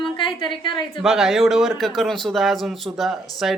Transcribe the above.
मग काहीतरी करायचं. बघा, एवढं वर्क करून सुद्धा अजून सुद्धा साईड.